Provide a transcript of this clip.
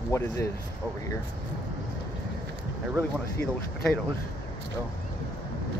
What it is over here. I really want to see those potatoes, so.